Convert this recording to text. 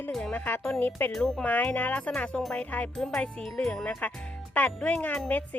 เหลืองนะคะ ต้นนี้เป็นลูกไม้นะ ลักษณะทรงใบไทยพื้นใบสีเหลืองนะคะ ตัดด้วยงานเม็ดสี